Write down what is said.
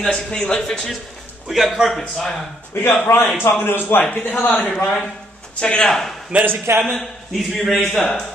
Nice and clean light fixtures. We got carpets. We got Brian talking to his wife. Get the hell out of here, Brian. Check it out. Medicine cabinet needs to be raised up.